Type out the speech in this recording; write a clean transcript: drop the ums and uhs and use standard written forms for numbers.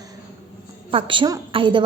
పక్షం 5వ.